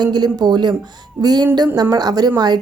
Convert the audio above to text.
എങ്കിലും പോലും വീണ്ടും നമ്മൾ അവരുമായിട്ട്.